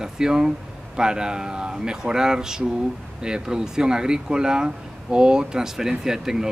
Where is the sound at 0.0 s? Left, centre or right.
Centre.